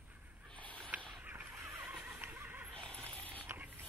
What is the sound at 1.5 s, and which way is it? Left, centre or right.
Neigh, right.